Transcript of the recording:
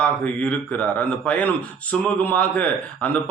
இருக்கிறார். அந்த பயணம் சுமூகமாக அந்த.